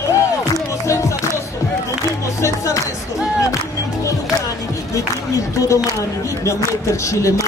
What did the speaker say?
Fumo senza costo, non vivo senza arresto, mi dimmi un po' domani, mi dimmi il tuo domani, mi a metterci le mani.